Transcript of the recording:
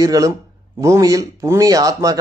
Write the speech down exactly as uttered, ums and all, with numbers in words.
உயிர்களும் பூமியில் புண்ணிய ஆத்மாக்கள்.